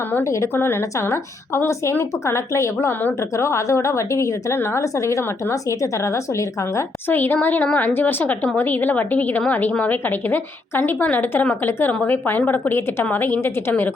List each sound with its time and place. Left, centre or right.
0.5 s a woman's voice: left
7.1 s a woman's voice: left